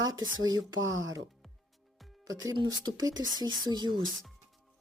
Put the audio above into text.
Свою пару. Потрібно вступити в свій союз.